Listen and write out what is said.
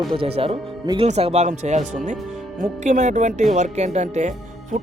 చేశారు. మిగిలిన సగభాగం చేయాల్సి ఉంది. ముఖ్యమైనటువంటి వర్క్ ఏంటంటే ఫుట్.